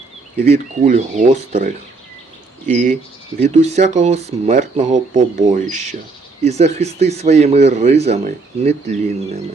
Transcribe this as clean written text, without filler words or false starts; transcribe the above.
від куль гострих і від усякого смертного побоїща, і захисти своїми ризами нетлінними.